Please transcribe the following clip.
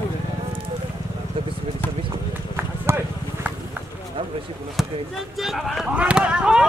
Jagdish Subedi service राम्रो receive हुन सक्यो।